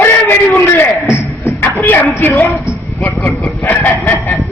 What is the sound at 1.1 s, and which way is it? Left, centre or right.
Music, left.